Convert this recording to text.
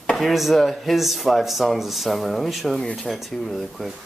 Here's his 5 songs of summer. Let me show him your tattoo really quick.